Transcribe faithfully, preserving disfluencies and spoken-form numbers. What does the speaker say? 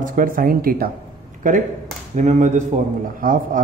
Square sine theta, correct? Remember this formula, half r.